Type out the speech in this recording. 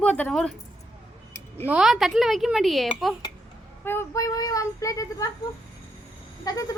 போ, தரேன், ஓடு. நோ, தட்டில் வைக்க மாட்டியே. போ, போய் போய் போய், பிளேட் எடுத்துட்டு வா, போ. தட்டு எடுத்துட்டு.